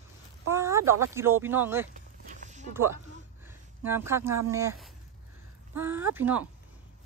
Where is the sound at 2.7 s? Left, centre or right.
Centre.